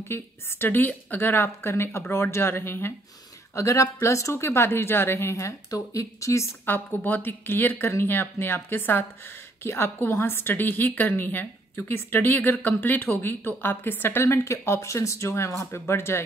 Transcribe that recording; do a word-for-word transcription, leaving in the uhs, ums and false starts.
कि स्टडी अगर आप करने अब्रॉड जा रहे हैं, अगर आप प्लस टू के बाद ही जा रहे हैं, तो एक चीज़ आपको बहुत ही क्लियर करनी है अपने आप के साथ कि आपको वहाँ स्टडी ही करनी है, क्योंकि स्टडी अगर कंप्लीट होगी तो आपके सेटलमेंट के ऑप्शंस जो हैं वहाँ पे बढ़ जाएंगे।